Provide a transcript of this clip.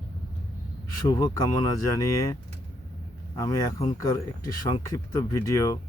শুভ কামনা জানিয়ে আমি এখনকার একটি সংক্ষিপ্ত ভিডিও।